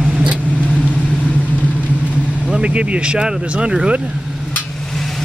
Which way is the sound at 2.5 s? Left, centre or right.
Right.